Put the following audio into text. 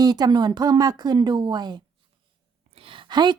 มีจำนวนเพิ่มมากขึ้นด้วย ให้